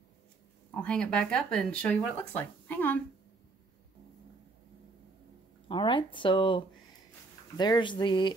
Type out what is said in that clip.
I'll hang it back up and show you what it looks like. Hang on. All right, so there's the